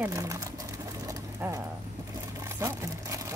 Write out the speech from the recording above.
Something.